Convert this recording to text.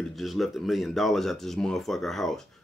Just left $1 million at this motherfucker house.